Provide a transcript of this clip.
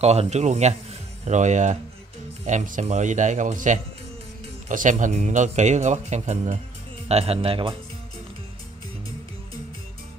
Coi hình trước luôn nha. Rồi em sẽ mở dưới đấy các bác xem. Có xem hình nó kỹ hơn các bác, xem hình đây, hình này các bác.